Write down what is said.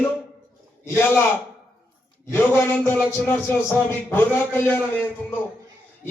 ఇవాళ యోగానంద లక్ష్మీనరసింహ స్వామి గోదా కళ్యాణం ఏదైతుందో.